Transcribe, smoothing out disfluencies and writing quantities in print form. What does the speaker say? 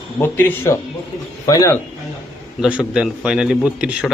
3200 final. দর্শক দেন finally 3200।